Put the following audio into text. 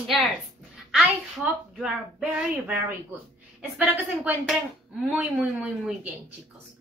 Girls, I hope you are very, very good. Espero que se encuentren muy, muy, muy, muy bien, chicos.